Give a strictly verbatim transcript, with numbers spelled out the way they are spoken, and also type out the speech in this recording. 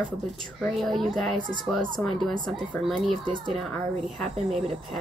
For betrayal, you guys, as well as someone doing something for money. If this didn't already happen, maybe the past.